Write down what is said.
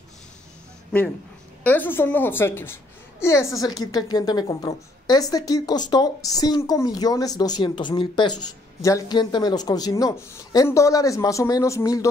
Miren, esos son los obsequios. Y este es el kit que el cliente me compró. Este kit costó 5.200.000 pesos. Ya el cliente me los consignó. En dólares, más o menos 1.200.